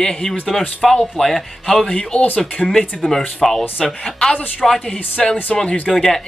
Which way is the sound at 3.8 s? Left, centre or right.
Centre.